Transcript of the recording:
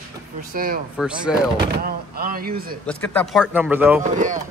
For sale. For sale. I don't use it. Let's get that part number though. Oh yeah.